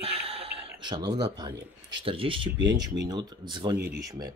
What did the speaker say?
Szanowna Panie, 45 minut dzwoniliśmy.